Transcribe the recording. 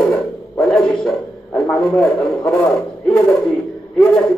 والأجهزة، المعلومات، المخابرات هي التي.